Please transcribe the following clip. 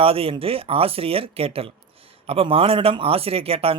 யாது என்று ஆசிரியர் கேட்டல். அப்போ மாணவனிடம் ஆசிரியர் கேட்டாங்க.